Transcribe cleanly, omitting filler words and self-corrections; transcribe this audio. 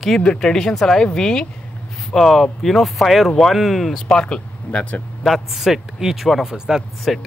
Keep the traditions alive, we fire one sparkle. That's it. That's it. Each one of us. That's it.